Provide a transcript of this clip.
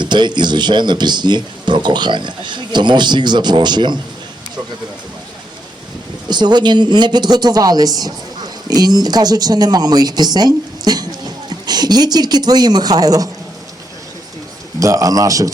Дітей і, звичайно, пісні про кохання. Тому всіх запрошуємо. Сьогодні не підготувались і кажуть, що нема моїх пісень. Є тільки твої, Михайло. Да, а наших.